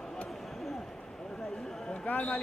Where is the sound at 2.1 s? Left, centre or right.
Left.